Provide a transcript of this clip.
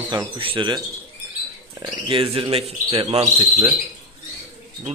Kuşları gezdirmek de mantıklı.